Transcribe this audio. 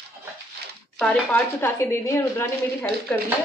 सारे पार्ट्स उठा के दे दिए, रुद्रा ने मेरी हेल्प कर दी है।